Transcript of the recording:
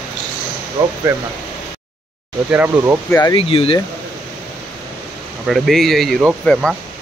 રોપવેમાં. તો અત્યારે આપણું રોપવે આવી ગયું છે, આપણે બેસી જઈએ છીએ રોપવેમાં.